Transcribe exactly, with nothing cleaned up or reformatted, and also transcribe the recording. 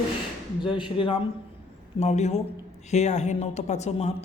जय श्रीराम माऊली हो. हे आहे नवतपाचं महत्त्व.